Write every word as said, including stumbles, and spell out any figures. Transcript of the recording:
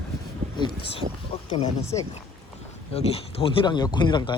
이 어깨면은 색. 여기 돈이랑 여권이랑 다.